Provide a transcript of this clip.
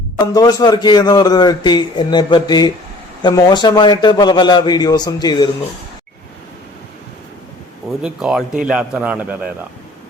സന്തോഷ് വർക്കി എന്ന് പറഞ്ഞ വ്യക്തി എന്നെ പറ്റി മോശമായിട്ട് പല പല വീഡിയോസും ചെയ്തിരുന്നു. ഒരു ക്വാളിറ്റി ഇല്ലാത്തവനാണ് പെരേര.